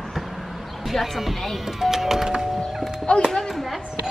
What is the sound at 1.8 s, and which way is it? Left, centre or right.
Music, centre.